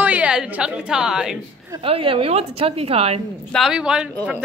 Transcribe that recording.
Oh yeah, the chunky time. Oh yeah, we want the chunky kind. That'll be one from.